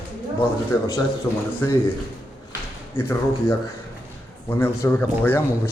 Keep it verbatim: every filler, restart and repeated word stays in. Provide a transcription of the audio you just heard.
Багато дітей навчається в цьому ліцеї. І три роки, як вони лише викопали яму.